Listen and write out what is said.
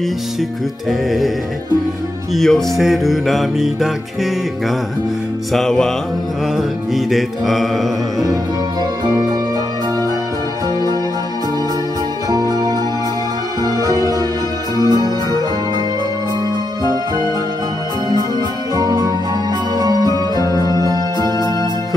しくて寄せる波だけが騒いでた。